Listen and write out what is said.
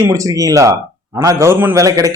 முடிச்சிருக்கீங்களா? ஆனால் கவர்மெண்ட் வேலை கிடைக்க.